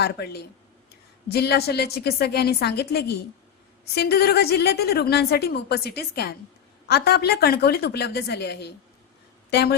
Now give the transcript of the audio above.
पार पडले. जिल्हा शल्य चिकित्सक यांनी सांगितले की सिंधुदुर्ग जिल्ह्यातील रुग्णांसाठी मोफत सीटी स्कॅन आता आपल्या कणकवलीत उपलब्ध झाले आहे. त्यामुळे.